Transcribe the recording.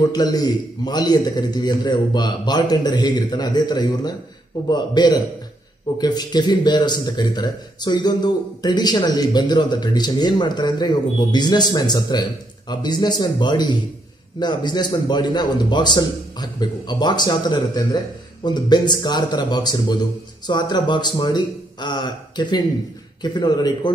ಹೋಟ್ಲಲ್ಲಿ ಮಾಲಿ ಅಂತ ಕರಿತೀವಿ, ಅಂದ್ರೆ ಒಬ್ಬ ಬಾರ್ ಟೆಂಡರ್ ಹೇಗಿರ್ತಾನೆ ಅದೇ ತರ ಇವ್ರನ್ನ ಒಬ್ಬ bearer, caffeine bearers ಅಂತ ಕರೀತಾರೆ. ಸೊ ಇದೊಂದು ಟ್ರೆಡಿಷನ್ ಅಲ್ಲಿ ಬಂದಿರುವಂತ ಟ್ರೆಡಿಷನ್. ಏನ್ ಮಾಡ್ತಾರೆ ಅಂದ್ರೆ, ಇವಾಗ ಒಬ್ಬ ಬಿಸ್ನೆಸ್ ಮ್ಯಾನ್ ಸತ್ರೆ ಆ ಬಿಸ್ನೆಸ್ ಮ್ಯಾನ್ ಬಾಡಿನ ಒಂದು ಬಾಕ್ಸ್ ಅಲ್ಲಿ ಹಾಕಬೇಕು. ಆ ಬಾಕ್ಸ್ ಯಾವ ತರ ಇರುತ್ತೆ ಅಂದ್ರೆ, ಒಂದು ಬೆನ್ಸ್ ಕಾರ್ ತರ ಬಾಕ್ಸ್ ಇರ್ಬೋದು. ಸೊ ಆ ತರ ಬಾಕ್ಸ್ ಮಾಡಿ ಆ ಕೆಫಿನ್ ಒಳಗಡೆ ಇಟ್ಕೊಂಡು.